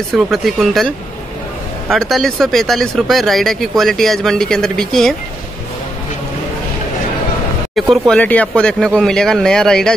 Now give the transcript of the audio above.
रुपये प्रति क्विंटल 4845 रुपये रायडा की क्वालिटी आज मंडी के अंदर बिकी है। एक और क्वालिटी आपको देखने को मिलेगा नया रायडा,